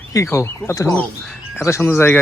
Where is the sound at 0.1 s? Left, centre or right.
Centre.